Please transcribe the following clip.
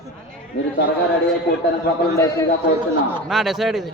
మీరు త్వరగా రెడీ అయి కోర్టు వెనక పక్కన ఉండాల్సిందిగా కోరుతున్నాం. నా డిసైడ్ ఇది.